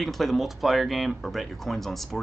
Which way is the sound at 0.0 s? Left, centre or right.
Centre.